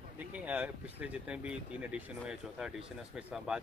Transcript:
देखिए, पिछले जितने भी 3 एडिशन हुए, चौथा एडिशन है, उसमें इस्लामाबाद।